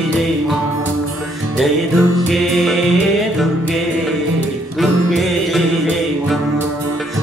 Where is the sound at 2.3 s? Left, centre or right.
Centre.